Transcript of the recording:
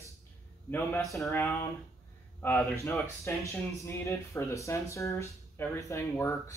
No messing around. There's no extensions needed for the sensors. Everything works.